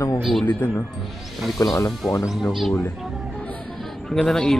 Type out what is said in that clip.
Nanguhuli dun, no? Hindi ko lang alam kung anong hinuhuli. Ang ganda ng ilaw.